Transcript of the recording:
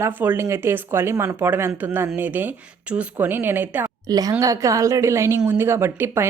Folding అయితే వేసుకోవాలి. మన పొడవు ఎంత ఉందో అనేది చూసుకొని నేనైతే లెహంగాకి ఆల్రెడీ లైనింగ్ ఉంది కాబట్టి పైన.